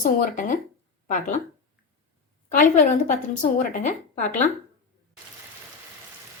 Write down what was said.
ஊறட்டுங்க, பார்க்கலாம். காலிஃப்ளவர் வந்து 10 நிமிஷம் ஊறட்டுங்க, பார்க்கலாம்.